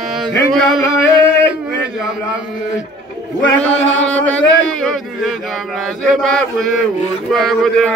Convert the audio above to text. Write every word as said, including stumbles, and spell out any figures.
Men dyab la, eh, men dyab la vre. Wè kana pase, yo di se dyab la, se pa vre, ou wè kote.